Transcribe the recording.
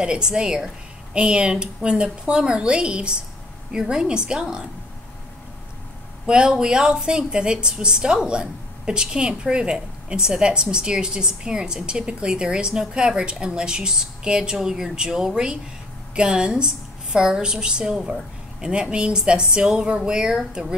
That it's there. And when the plumber leaves, your ring is gone. Well, we all think that it was stolen, but you can't prove it. And so that's mysterious disappearance. And typically there is no coverage unless you schedule your jewelry, guns, furs, or silver. And that means the silverware, the